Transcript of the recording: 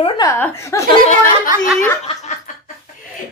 না।